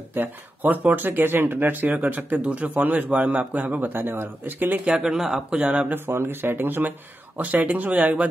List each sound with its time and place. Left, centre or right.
0.1 s speech: right
3.1 s speech: right
4.8 s speech: centre
5.6 s speech: right
6.0 s speech: right